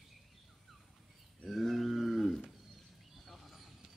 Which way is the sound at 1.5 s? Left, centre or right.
Centre.